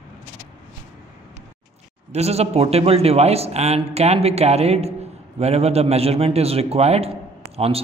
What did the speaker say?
This is a portable device and can be carried wherever the measurement is required on.